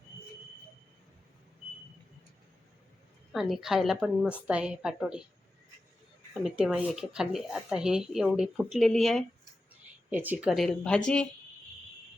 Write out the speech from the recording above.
आणि खायला पण मस्त आहे पाटोडी. आम्ही तेव्हा एक एक खाल्ली. आता हे एवढी फुटलेली आहे, याची करेल भाजी.